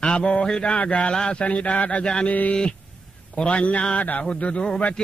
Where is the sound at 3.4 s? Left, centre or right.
Left.